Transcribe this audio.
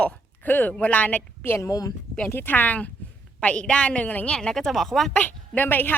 คือเวลาเปลี่ยนมุมเปลี่ยนทิศทาง ไปอีกด้านหนึ่งอะไรเงี้ยนะก็จะบอกเขาว่าไปเดินไปอีกทาง